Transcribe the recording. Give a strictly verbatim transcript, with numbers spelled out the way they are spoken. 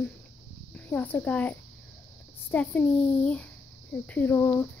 We also got Stephanie, her poodle.